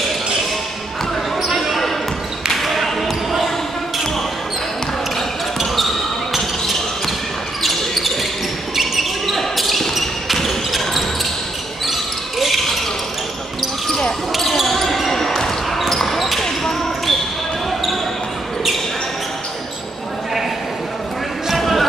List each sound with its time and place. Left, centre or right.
1.4 s basketball bounce: centre
5.6 s basketball bounce: centre
7.6 s basketball bounce: centre
13.8 s basketball bounce: centre
14.3 s basketball bounce: centre
21.5 s basketball bounce: centre